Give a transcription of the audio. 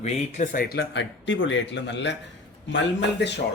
Weightless ആയിട്ടുള്ള അടിപൊളിയായിട്ടുള്ള നല്ല മൽമലിന്റെ ഷോൾ.